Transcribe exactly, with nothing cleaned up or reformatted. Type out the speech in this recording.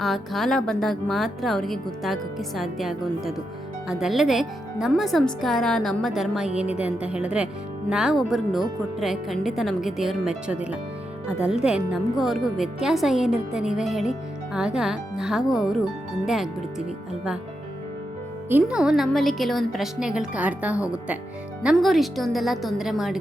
ಆ ಕಾಲ ಬಂದಾಗ ಮಾತ್ರ ಅವರಿಗೆ ಗೊತ್ತಾಗೋಕ್ಕೆ ಸಾಧ್ಯ ಆಗುವಂಥದ್ದು. ಅದಲ್ಲದೆ ನಮ್ಮ ಸಂಸ್ಕಾರ, ನಮ್ಮ ಧರ್ಮ ಏನಿದೆ ಅಂತ ಹೇಳಿದ್ರೆ, ನಾವೊಬ್ರಿಗೆ ನೋವು ಕೊಟ್ಟರೆ ಖಂಡಿತ ನಮಗೆ ದೇವರು ಮೆಚ್ಚೋದಿಲ್ಲ. ಅದಲ್ಲದೆ ನಮಗೂ ಅವ್ರಿಗೂ ವ್ಯತ್ಯಾಸ ಏನಿರುತ್ತೆ ನೀವೇ ಹೇಳಿ? ಆಗ ನಾವು ಅವರು ಒಂದೇ ಆಗಿಬಿಡ್ತೀವಿ ಅಲ್ವಾ? ಇನ್ನು ನಮ್ಮಲ್ಲಿ ಕೆಲವೊಂದು ಪ್ರಶ್ನೆಗಳು ಕಾಡ್ತಾ ಹೋಗುತ್ತೆ. ನಮಗವ್ರು ಇಷ್ಟೊಂದೆಲ್ಲ ತೊಂದರೆ ಮಾಡಿ.